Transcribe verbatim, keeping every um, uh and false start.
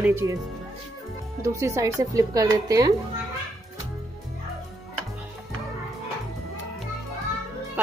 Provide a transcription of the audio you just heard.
नहीं चाहिए इसको। दूसरी साइड से फ्लिप कर देते हैं।